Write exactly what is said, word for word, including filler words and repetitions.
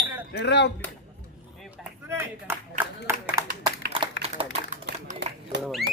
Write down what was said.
Raider out.